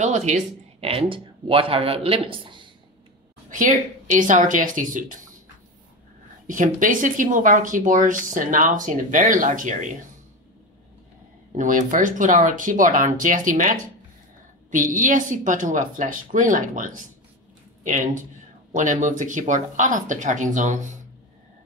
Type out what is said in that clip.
Capabilities and what are the limits. Here is our JST suit. You can basically move our keyboards and mouse in a very large area. And when we first put our keyboard on JST mat, the ESC button will flash green light once. And when I move the keyboard out of the charging zone,